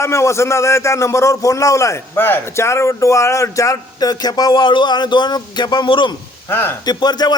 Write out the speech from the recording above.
मी वसंतदादा त्या नंबरवर फोन लावलाय. चार खेपा वाळू आणि दोन खेपा मुरुम. टिप्परच्या.